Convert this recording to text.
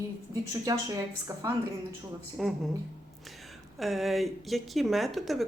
Відчуття, що я як в скафандрі, не чула всіх звуків. Які методи